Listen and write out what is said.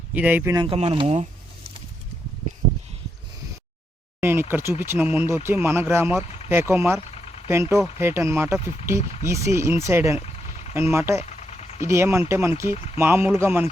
ఇది అయిపోయినాక మనము నేను ఇక్కడ చూపించిన ముందు వచ్చి మన గ్రామర్ పెకోమార్ పెంటో హేట్ అనమాట. 50 EC inside అనమాట. ఇది ఏమంటే మనకి మామూలుగా మనకి.